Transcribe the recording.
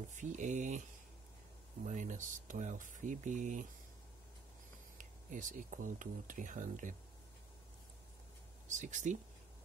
VA minus 12 VB is equal to 360.